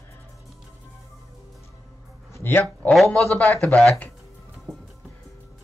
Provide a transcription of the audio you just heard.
Yep, almost a back-to-back.